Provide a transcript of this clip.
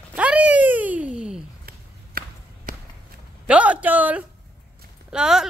Lari. Cocol. Lo.